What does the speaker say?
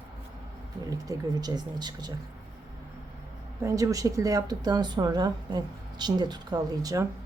Birlikte göreceğiz ne çıkacak. Bence bu şekilde yaptıktan sonra ben içinde tutkallayacağım.